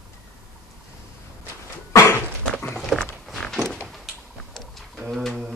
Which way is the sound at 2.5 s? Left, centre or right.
Centre.